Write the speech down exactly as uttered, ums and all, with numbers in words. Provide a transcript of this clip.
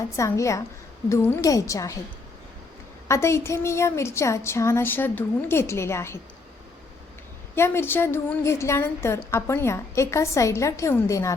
चांगल्या धुवून घ्यायच्या आहेत. आता इथे मी या मिरच्या छान अशा धुवून घेतलेल्या आहेत. या मिरच्या धुवून घेतल्यानंतर आपण या एका साईडला ठेवून देणार.